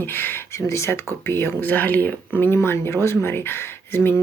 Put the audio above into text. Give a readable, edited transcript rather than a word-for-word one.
70 копійок. Взагалі мінімальні розміри.